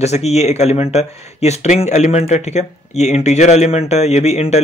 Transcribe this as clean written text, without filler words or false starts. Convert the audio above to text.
जैसे कि ये एक एलिमेंट है, ये स्ट्रिंग एलिमेंट है, ठीक है, ये इंटीजर एलिमेंट है, ये भी इंट।